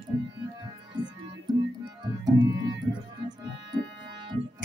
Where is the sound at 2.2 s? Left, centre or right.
Centre.